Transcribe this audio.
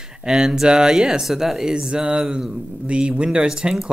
And yeah, so that is the Windows 10 clone.